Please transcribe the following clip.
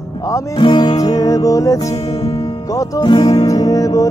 আমি মিথ্যে বলেছি, কত মিথ্যে।